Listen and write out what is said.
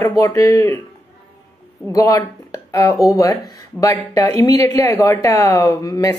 Bottle got over, but immediately I got a message.